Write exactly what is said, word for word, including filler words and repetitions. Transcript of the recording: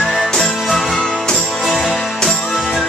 (no speech)